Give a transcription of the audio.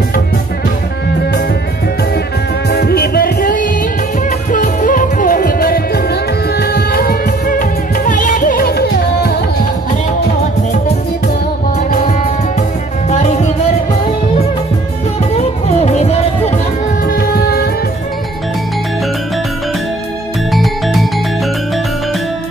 Hiber deui kuku hiber tenang. Kaya desa karewot beta kita mana. Hari hiber deui kuku hiber tenang.